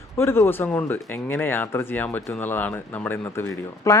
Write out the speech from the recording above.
ഒരു ദിവസം കൊണ്ട് എങ്ങനെ യാത്ര ചെയ്യാൻ പറ്റും എന്നുള്ളതാണ് നമ്മുടെ ഇന്നത്തെ വീഡിയോ. പ്ലാൻ.